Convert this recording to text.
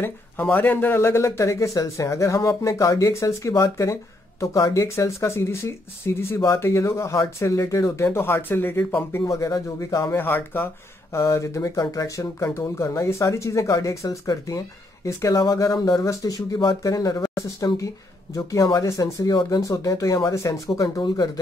हमारे अंदर अलग अलग तरह के सेल्स हैं। अगर हम अपने कार्डियक सेल्स की बात करें तो कार्डियक सेल्स का सीधी सी बात है, ये लोग हार्ट से रिलेटेड होते हैं, तो हार्ट से रिलेटेड पंपिंग वगैरह जो भी काम है, हार्ट का rhythmic contraction control करना, ये सारी चीजें कार्डियक सेल्स करती हैं। इसके अलावा अगर हम नर्वस टिश्यू की बात करें, नर्वस सिस्टम की, जो कि हमारे सेंसरी ऑर्गन्स होते हैं, तो ये हमारे सेंस को कंट्रोल करते हैं।